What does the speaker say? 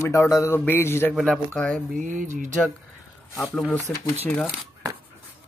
भी डाउट आता है तो बेझिझक, मैंने आपको कहा है बेझिझक आप लोग मुझसे पूछिएगा।